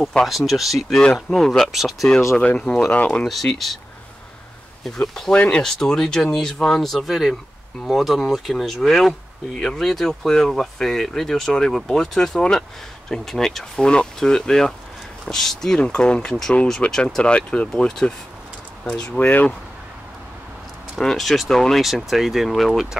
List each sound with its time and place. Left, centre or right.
0.1 s speech: centre
2.3 s speech: centre
3.3 s speech: centre
5.0 s speech: centre
5.4 s speech: centre
21.0 s speech: centre